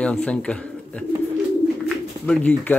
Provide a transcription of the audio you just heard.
Jansenka. Belgijka.